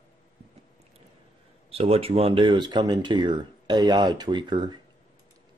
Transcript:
So what you want to do is come into your AI tweaker.